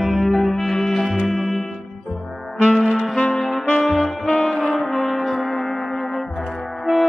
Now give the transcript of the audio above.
(no speech)